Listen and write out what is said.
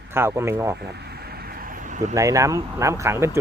ข้าวก็ไม่งอกนะครับ จุดไหนน้ำขังเป็นจุด